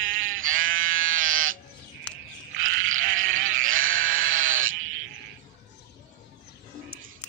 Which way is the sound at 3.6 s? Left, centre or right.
Right.